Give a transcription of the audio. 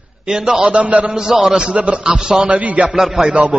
Endi odamlarimizni orasida bir afsonaviy gaplar paydo.